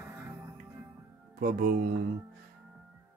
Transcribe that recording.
Problem.